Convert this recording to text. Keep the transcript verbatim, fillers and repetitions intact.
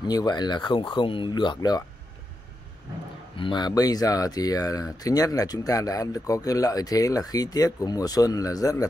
Như vậy là không không được đâu ạ. Mà bây giờ thì thứ nhất là chúng ta đã có cái lợi thế là khí tiết của mùa xuân là rất là.